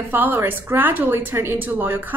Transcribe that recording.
Followers gradually turned into loyal